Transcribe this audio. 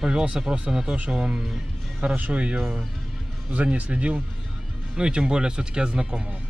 Повелся просто на то, что он хорошо ее за ней следил. Ну и тем более все-таки от знакомого.